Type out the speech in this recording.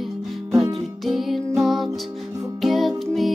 but you did not forget me.